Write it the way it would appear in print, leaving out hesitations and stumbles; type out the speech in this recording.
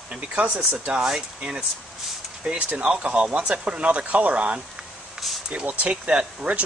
And because it's a dye and it's based in alcohol, once I put another color on, it will take that original.